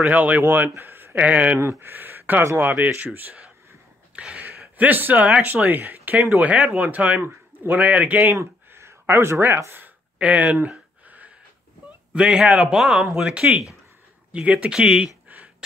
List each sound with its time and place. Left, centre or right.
0.1 s a man's voice: right
1.6 s a man's voice: right
4.1 s a sound: right
4.7 s a man's voice: right
8.4 s a sound: right
10.1 s a man's voice: right
11.1 s wheeze: right
12.1 s a man's voice: centre
15.2 s a sound: right